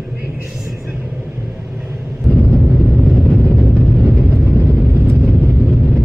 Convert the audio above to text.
(no speech)